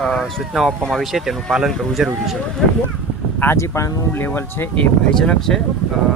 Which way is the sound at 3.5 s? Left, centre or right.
Left.